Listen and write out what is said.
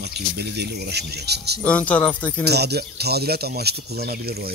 Gibi belediyeyle uğraşmayacaksınız. Ön taraftakini Tadilat amaçlı kullanabilir o.